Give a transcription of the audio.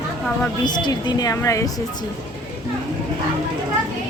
বাবা, বৃষ্টির দিনে আমরা এসেছি।